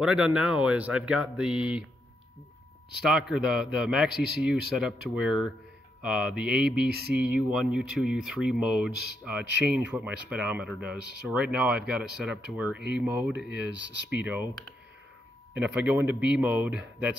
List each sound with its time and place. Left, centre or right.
0.0 s a man's voice: centre
3.1 s a man's voice: centre
6.9 s speech: right
7.2 s a man's voice: centre
15.5 s speech: centre